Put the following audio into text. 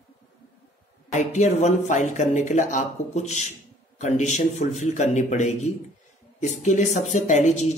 ITR 1 file करने के लिए आपको कुछ कंडीशन फुलफिल करनी पड़ेगी। इसके लिए सबसे पहली चीज।